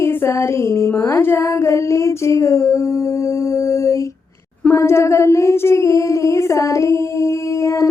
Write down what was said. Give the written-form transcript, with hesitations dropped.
सारी नि माझ्या गल्लीची गई, माझ्या गल्लीची गेली सारी.